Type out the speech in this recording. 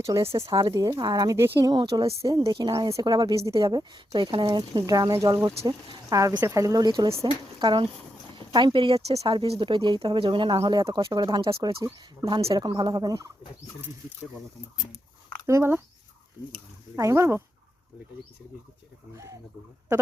চলে এসছে সার দিয়ে, আর আমি দেখিনি ও চলে এসছে, দেখি না এসে করে আবার বীজ দিতে যাবে। তো এখানে ড্রামে জল ভরছে আর বিষের ফাইলগুলোও নিয়ে চলে এসছে, কারণ টাইম পেরিয়ে যাচ্ছে, সার বীজ দুটোই দিয়ে দিতে হবে জমিনে, না হলে এত কষ্ট করে ধান চাষ করেছি, ধান সেরকম ভালো হবে না। তুমি বলো, আমি বলবো। তো।